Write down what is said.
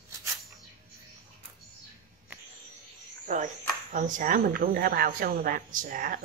Rồi phần sả mình cũng đã bào xong rồi bạn, sả.